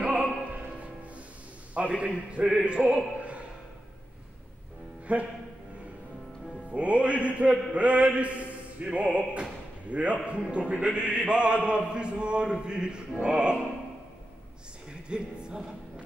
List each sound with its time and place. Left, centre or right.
0.0 s music: right
2.0 s speech: right
5.0 s speech: right
6.7 s speech: right
14.9 s speech: centre